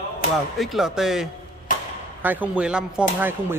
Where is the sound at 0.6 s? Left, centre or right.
Centre.